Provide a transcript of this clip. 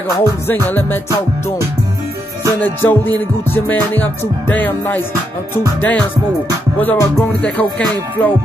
A whole zinger, let me talk to him. Send a Jolie and a Gucci Mane, nigga, I'm too damn nice. I'm too damn smooth. Boys, I grown with that cocaine flow.